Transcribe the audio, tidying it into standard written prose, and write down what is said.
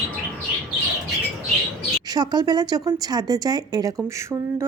সকালবেলা যখন ছাদে যায় এরকম সুন্দর।